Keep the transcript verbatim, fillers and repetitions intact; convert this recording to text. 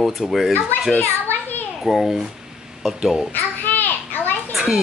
To where it's just grown adults. Teen.